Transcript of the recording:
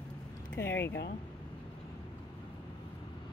There you go.